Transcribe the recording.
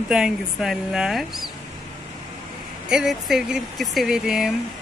Güzeller. Evet sevgili bitki severim.